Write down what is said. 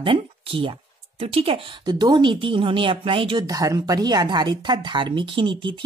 किया। तो ठीक है, तो दो नीति इन्होंने अपनाई जो धर्म पर ही आधारित था, धार्मिक ही नीति थी।